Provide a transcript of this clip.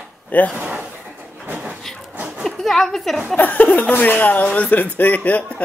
Ya. Maxaa fasirta? Dadka qaar masirtay.